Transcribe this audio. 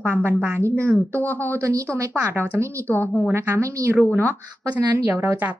ความบานๆนิดนึง ตัวโฮตัวนี้ตัวไม้กวาดเราจะไม่มีตัวโฮนะคะ ไม่มีรูเนาะ เพราะฉะนั้นเดี๋ยวเราจะ